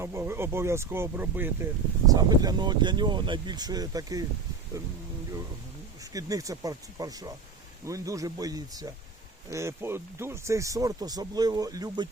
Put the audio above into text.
Обов'язково обробити. Саме для нього найбільше такий шкідник — це парша. Він дуже боїться. Цей сорт особливо любить.